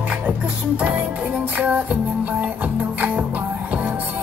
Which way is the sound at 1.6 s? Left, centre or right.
Right.